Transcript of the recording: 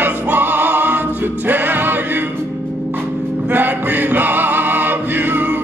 Just want to tell you that we love you.